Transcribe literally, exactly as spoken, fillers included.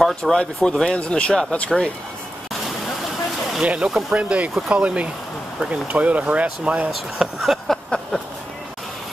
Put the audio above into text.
Parts arrive before the van's in the shop. That's great. Yeah, no comprende. Quit calling me. Freaking Toyota harassing my ass.